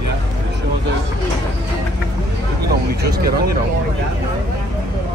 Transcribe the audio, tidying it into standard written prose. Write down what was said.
Yeah, sure do. You can only just get on, you know.